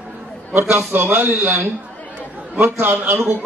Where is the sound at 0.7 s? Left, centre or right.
Right.